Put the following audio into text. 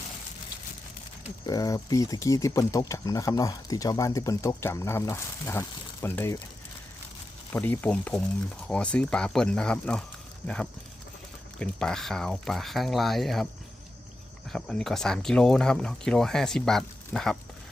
ปีตะกี้ตี้เปิ้นตกจ๋ำนะครับเนาะ ตี้จาวบ้านตี้เปิ้นตกจ๋ำนะครับเนาะ นะครับ เปิ้นได้ พอดีผมขอซื้อป๋าเปิ้นนะครับเนาะ นะครับ เป๋นป๋าขาว ป๋าข้างลายนะครับ นะครับ อันนี้ก็ 3 กิโลนะครับเนาะ กิโล 50 บาทนะครับ